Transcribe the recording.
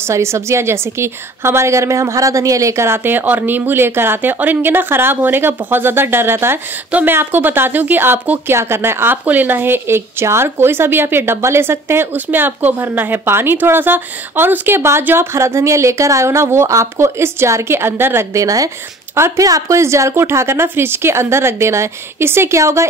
सारी सब्जियां, जैसे कि हमारे घर में हम हरा धनिया लेकर आते हैं और नींबू लेकर आते हैं और इनके ना ख़राब होने का बहुत ज़्यादा डर रहता है। तो मैं आपको बताती हूँ कि आपको क्या करना है। आपको लेना है एक जार, कोई सा भी आप ये डब्बा ले सकते हैं, उसमें आपको भरना है पानी थोड़ा सा और उसके बाद जो आप हरा धनिया लेकर आए हो ना वो आपको इस जार के अंदर रख देना है और फिर आपको इस जार को उठाकर ना फ्रिज के अंदर रख देना है। इससे क्या होगा,